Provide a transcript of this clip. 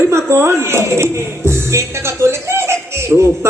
มาก่อน กินแล้วก็ตัวเล็กๆ นี่ ถูก